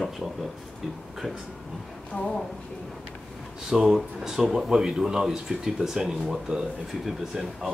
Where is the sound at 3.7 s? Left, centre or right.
Centre.